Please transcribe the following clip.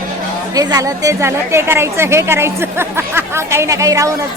हे झालं, ते झालं, ते करायचं, हे करायचं, काही ना काही राहूनच.